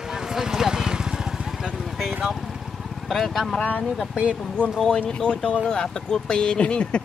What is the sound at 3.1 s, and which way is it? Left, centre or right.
Speech, centre.